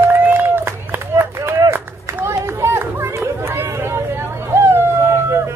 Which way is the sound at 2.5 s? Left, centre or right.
Right.